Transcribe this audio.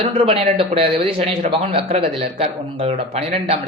11, 12 கூடிய அதிபதி சனீஸ்வர பகவான் வக்ரகதியில் இருக்கார். உங்களோட 12ஆம்.